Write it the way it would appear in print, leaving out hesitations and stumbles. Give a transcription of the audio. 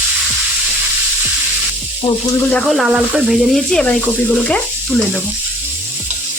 কপিগুলো দেখো লাল লাল করে ভেজে নিয়েছি। এবার এই কপিগুলোকে তুলে নেবো।